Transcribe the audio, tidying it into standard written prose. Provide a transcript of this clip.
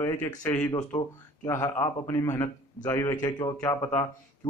एक एक से ही दोस्तों क्या है, आप अपनी मेहनत जारी रखिए, क्यों क्या पता।